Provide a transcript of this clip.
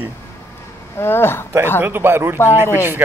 Tá entrando barulho de liquidificador.